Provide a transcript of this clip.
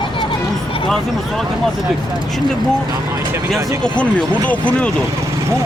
Gazi Mustafa Kemal Atatürk. Şimdi bu yazı okunmuyor. Burada okunuyordu. Bu